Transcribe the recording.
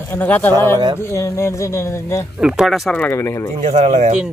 কয়টা সারা লাগাবেন এখানে? তিনটা সারা লাগাই।